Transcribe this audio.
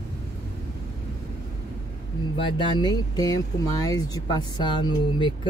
Não vai dar nem tempo mais de passar no mecânico.